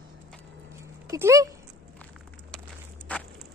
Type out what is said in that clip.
ಕಿಕ್ಲಿ.